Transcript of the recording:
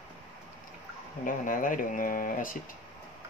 Đó hồi nãy lấy đường axit.